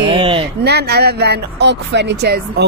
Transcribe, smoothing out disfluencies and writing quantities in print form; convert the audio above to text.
None other than Oak Furnitures.